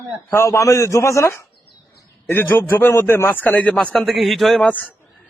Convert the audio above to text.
হ্যাঁ, বামে ঝোপ আছে না, এই যে ঝোপের মধ্যে মাঝখানে, এই যে মাঝখান থেকে হিট হয়ে মাছ।